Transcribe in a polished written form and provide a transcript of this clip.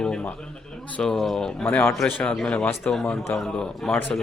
ಹೋಮ. ಸೊ ಮನೆ ಆಲ್ಟ್ರೇಷನ್ ಆದಮೇಲೆ ವಾಸ್ತು ಹೋಮ ಅಂತ ಒಂದು ಮಾಡಿಸೋದು.